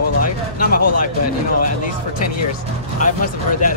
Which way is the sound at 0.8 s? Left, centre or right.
Left.